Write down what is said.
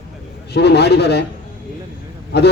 ಶುರು ಮಾಡಿದ್ದಾರೆ. ಅದು.